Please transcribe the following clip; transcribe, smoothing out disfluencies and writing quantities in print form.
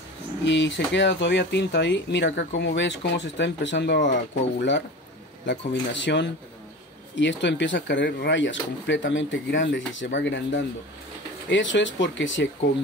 Y se queda todavía tinta ahí. Mira acá cómo ves cómo se está empezando a coagular la combinación. Y esto empieza a caer rayas completamente grandes y se va agrandando. Eso es porque se